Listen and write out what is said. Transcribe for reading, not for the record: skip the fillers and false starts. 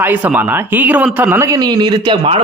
ತಾಯಿ ಸಮಾನ. ಹೀಗಿರುವಂಥ ನನಗೆ ನೀನು ಈ ರೀತಿಯಾಗಿ.